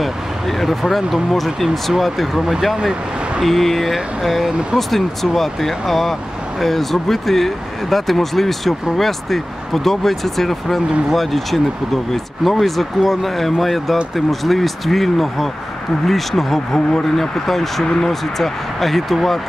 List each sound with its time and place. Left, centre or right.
0.0 s speech: centre
2.7 s speech: centre
3.4 s speech: centre
4.5 s speech: right
4.7 s speech: centre